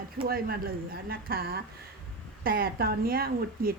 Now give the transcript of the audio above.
ช่วยมาเหลือนะคะ แต่ตอนนี้หงุดหงิด